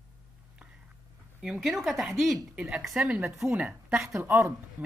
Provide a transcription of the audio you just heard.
يمكنك تحديد الأجسام المدفونة تحت الأرض.